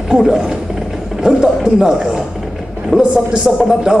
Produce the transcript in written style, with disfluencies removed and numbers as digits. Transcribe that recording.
Kuda, hentak tenaga, melesat di sabana.